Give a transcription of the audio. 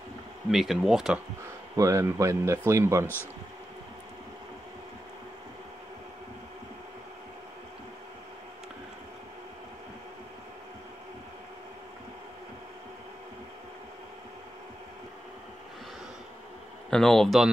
making water when the flame burns. And all I've done